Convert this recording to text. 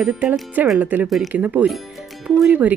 അത് തിളച്ച വെള്ളത്തിൽ പൊരിക്കുന്ന പൂരി. പൂരി.